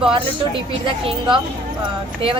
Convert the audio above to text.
Born to defeat the king of Deva.